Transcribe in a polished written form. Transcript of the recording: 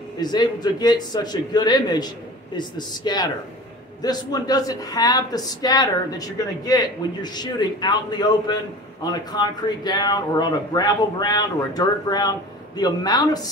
is able to get such a good image is the scatter. This one doesn't have the scatter that you're going to get when you're shooting out in the open on a concrete ground or on a gravel ground or a dirt ground. The amount of